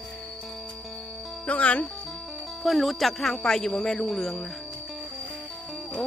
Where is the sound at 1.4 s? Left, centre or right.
Left.